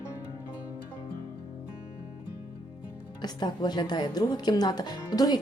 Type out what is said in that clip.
Ось так виглядає друга кімната. В другій